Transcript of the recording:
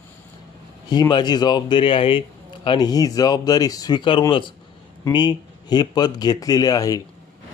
ही माझी जबाबदारी आहे आणि ही जबाबदारी स्वीकारूनच मी हे पद घेतलेले आहे.